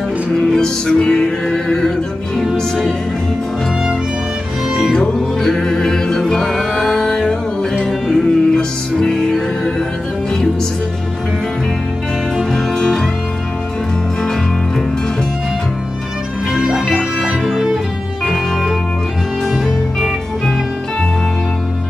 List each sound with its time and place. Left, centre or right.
0.4 s music: centre
4.9 s music: centre
12.4 s music: centre
16.5 s music: centre
19.5 s music: centre